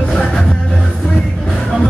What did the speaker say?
Like I'm having a freak. I'm